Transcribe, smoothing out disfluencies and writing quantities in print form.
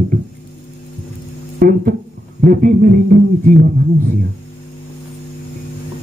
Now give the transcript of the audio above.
Untuk lebih melindungi jiwa manusia.